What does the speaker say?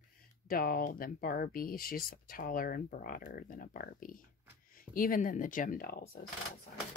doll than Barbie. She's taller and broader than a Barbie. Even than the gym dolls, those dolls are.